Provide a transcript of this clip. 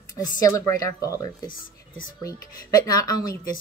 Let's celebrate our Father this week. But not only this